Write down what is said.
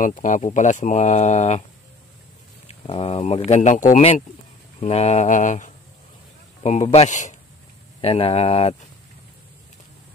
Nga po pala sa mga magagandang comment na pambabash. Yan, at